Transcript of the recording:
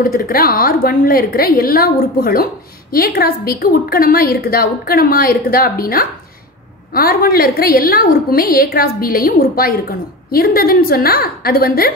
கொடுத்துருக்கிற R1ல இருக்கிற எல்லா உறுப்புகளும் ஏ கிராஸ் பிக்கு உட்கணமா இருக்குதா? உட்கணமா இருக்குதா அப்படின்னா R1ல இருக்கிற எல்லா உறுப்புமே ஏ கிராஸ் பிலையும் உறுப்பா இருக்கணும். இருந்ததுன்னு சொன்னா அது வந்து